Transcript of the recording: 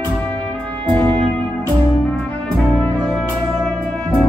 (no speech)